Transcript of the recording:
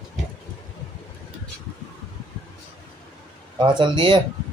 कहाँ चल दिए?